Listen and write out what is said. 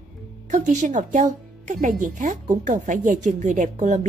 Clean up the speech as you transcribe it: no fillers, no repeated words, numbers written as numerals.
Không chỉ riêng Ngọc Châu, các đại diện khác cũng cần phải dè chừng người đẹp Colombia.